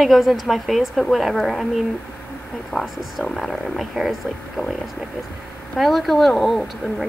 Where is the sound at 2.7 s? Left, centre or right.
Left.